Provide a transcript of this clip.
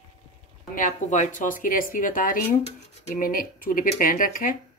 मैं आपको white sauce की रेसिपी बता रही हूँ। ये मैंने चूल्हे पे पैन रखा है।